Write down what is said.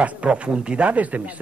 Las profundidades de mi ser.